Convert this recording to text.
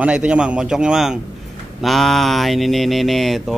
Mana itunya, Mang? Moncongnya, Mang. Nah, ini nih, tuh.